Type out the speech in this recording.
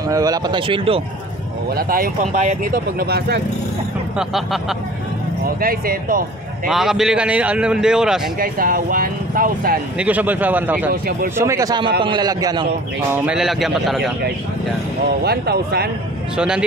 Wala pa tayong sweldo. Oh, wala tayong pangbayad nito pag nabasag. Oh guys, eto. Makakabili ka na ano de oras. Yan guys, 1,000. Negotiable pa 1,000. Negotiable. So may kasama pang lalagyan, no? Oh, may lalagyan pa talaga. Guys. Yan. Oh, 1,000. So nandito